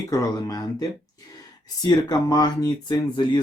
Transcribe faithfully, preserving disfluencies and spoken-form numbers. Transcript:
Мікроелементи: сірка, магній, цинк, залізо.